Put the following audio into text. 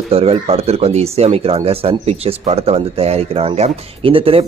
அவர்கள் படத்திற்கு வந்து இசையமைக்கிறாங்க. சன் பிக்சர்ஸ் படத்தை வந்து தயாரிக்கிறாங்க. இந்த திரைப்படம்.